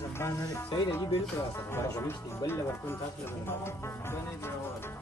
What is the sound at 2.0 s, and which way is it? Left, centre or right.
Music, left.